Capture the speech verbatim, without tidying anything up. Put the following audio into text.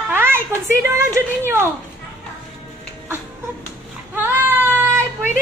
Hi, consider lang jud ninyo. Hi, pwede.